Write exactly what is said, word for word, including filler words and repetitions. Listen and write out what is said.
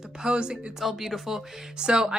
The posing, it's all beautiful. So I